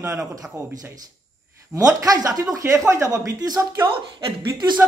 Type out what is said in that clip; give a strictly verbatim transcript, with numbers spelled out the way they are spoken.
উন্নয়নৰ কথা ক'ব বিচাৰিছে। মদ খাই জাতিটো শেষ হৈ যাব। ব্ৰিটিছতকৈও ব্ৰিটিছত।